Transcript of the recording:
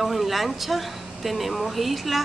En lancha, tenemos islas.